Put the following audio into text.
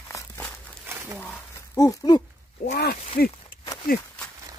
Wah. No. Wah, nih. Nih.